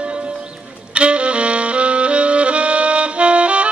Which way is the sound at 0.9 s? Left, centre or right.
Right.